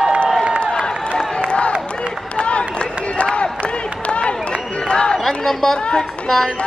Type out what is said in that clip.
Trunk number 69.